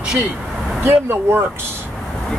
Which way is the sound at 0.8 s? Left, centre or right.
Right.